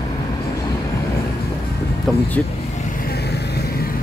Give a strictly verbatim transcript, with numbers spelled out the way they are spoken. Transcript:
Tongjit.